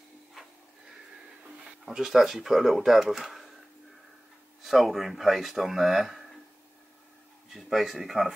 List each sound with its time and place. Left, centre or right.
1.6 s speech: centre
4.6 s speech: centre
7.5 s speech: centre